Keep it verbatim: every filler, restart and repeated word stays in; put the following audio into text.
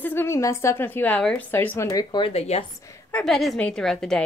This is gonna be messed up in a few hours, so I just wanted to record that yes, our bed is made throughout the day.